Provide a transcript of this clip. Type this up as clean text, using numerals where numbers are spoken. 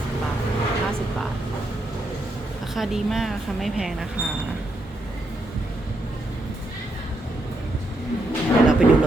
บาท 50 บาท ราคาดีมากค่ะไม่แพงนะคะ เดี๋ยวเราไปดู